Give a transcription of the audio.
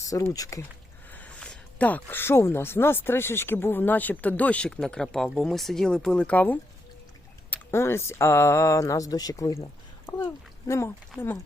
Ручки. Так, що в нас? У нас трішечки був начебто дощик накрапав, бо ми сиділи, пили каву. Ось, а нас дощик вигнав. Але нема, нема.